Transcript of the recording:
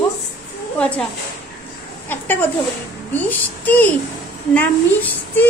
ও আচ্ছা, একটা কথা বলি, বৃষ্টি না মিষ্টি?